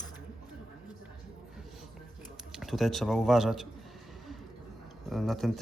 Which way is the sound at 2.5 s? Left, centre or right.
Centre.